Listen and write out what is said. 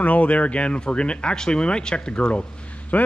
Don't know there again if we're gonna, actually we might check the girdle. So